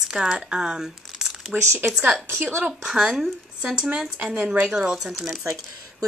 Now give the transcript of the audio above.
It's got cute little pun sentiments and then regular old sentiments like